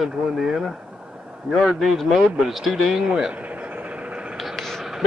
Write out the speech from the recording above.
Central Indiana. Yard needs mowed, but it's too dang wet.